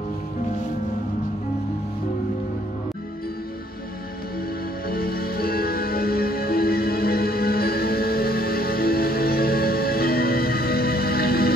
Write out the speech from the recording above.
(no speech)